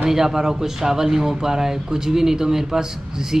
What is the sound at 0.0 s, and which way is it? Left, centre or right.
Speech, centre.